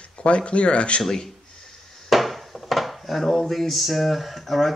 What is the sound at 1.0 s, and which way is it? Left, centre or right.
Speech, centre.